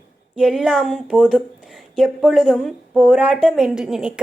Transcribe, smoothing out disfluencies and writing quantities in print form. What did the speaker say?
எல்லாமும் போதும். எப்பொழுதும் போராட்டம் என்று நினைக்க.